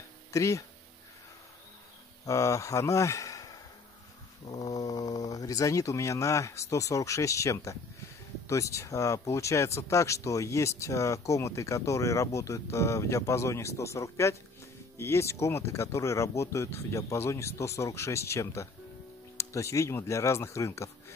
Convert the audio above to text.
3, она резонит у меня на 146 с чем-то. То есть получается так, что есть комнаты, которые работают в диапазоне 145, и есть комнаты, которые работают в диапазоне 146 с чем-то. То есть, видимо, для разных рынков.